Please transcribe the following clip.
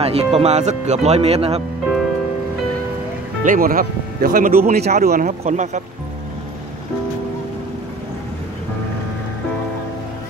อีกประมาณสักเกือบ100 เมตรนะครับ เละหมดครับเดี๋ยวค่อยมาดูพรุ่งนี้เช้าดูกันนะครับขอบคุณมากครับ